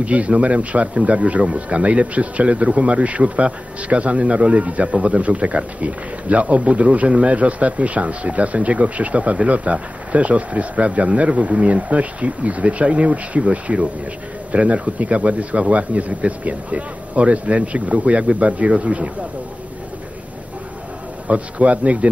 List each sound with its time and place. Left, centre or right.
0.0 s a man's voice: right
21.3 s a man's voice: right